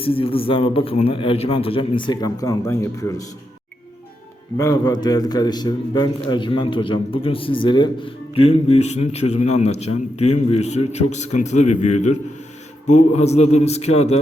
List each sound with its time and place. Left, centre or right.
0.0 s a man's voice: left
4.5 s a man's voice: centre